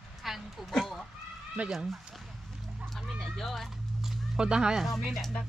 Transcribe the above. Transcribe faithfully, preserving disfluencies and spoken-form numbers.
ខាងពូបោ មិនយ៉ាង អត់មានអ្នកយកហ៎ ហត់ទៅហើយ។ មានអ្នកដឹក។